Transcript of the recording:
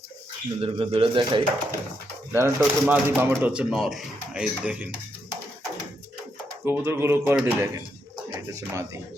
আপনাদেরকে ধরে দেখাই। ডানারটা হচ্ছে মাদি, বামেরটা হচ্ছে নর। এই দেখেন কবুতরগুলো কোয়ালিটি দেখেন। এটা হচ্ছে মাদি।